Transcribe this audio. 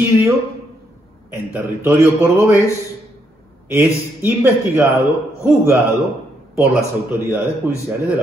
En territorio cordobés es investigado, juzgado por las autoridades judiciales de la